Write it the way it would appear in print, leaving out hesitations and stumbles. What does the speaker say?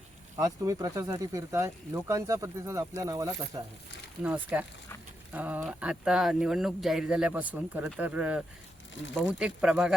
आज तुम्ही प्रचारासाठी फिरताय, लोकांचा प्रतिसाद आपल्या नावाला कसा आहे? नमस्कार. आता निवडणूक जाहीर झाल्यापासून खरं तर बहुतेक प्रभागात.